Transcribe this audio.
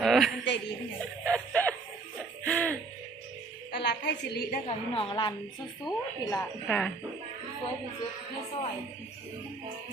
มันใจดีพี่เนี่ย ตลาดไทยสิริได้อค่ะพี่น้องร้านสุดๆพี่ละ ค่ะ สวยที่สุดในซอย